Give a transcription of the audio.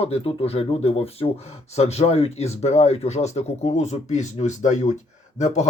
І тут уже люди вовсю саджають і збирають, ужасно кукурузу пізню здають. Непогано.